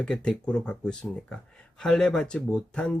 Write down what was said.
이렇게 대꾸로 받고 있습니까? 할례 받지 못한